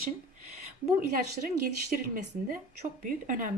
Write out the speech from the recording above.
Bu ilaçların geliştirilmesinde çok büyük önem.